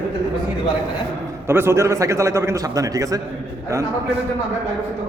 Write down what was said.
তবে সৌদি আরবে সাইকেল চালাইতে হবে কিন্তু সাবধানে, ঠিক আছে? কারণ নাম্বার প্লেটের জন্য আমরা।